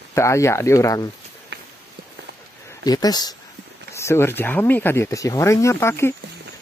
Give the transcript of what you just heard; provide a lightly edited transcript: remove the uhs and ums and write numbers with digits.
Teu aya di urang. Ieu teh seueur jalmi ka dieu teh si horengnya, Pak Aki.